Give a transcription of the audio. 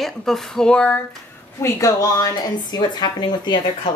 Before we go on and see what's happening with the other color.